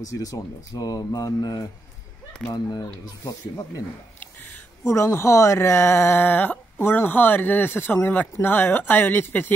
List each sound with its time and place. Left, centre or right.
0.1 s speech: left
2.5 s speech: left
4.2 s a sound: left
4.8 s speech: left